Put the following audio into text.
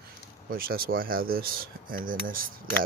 Which that's why I have this, and then this that.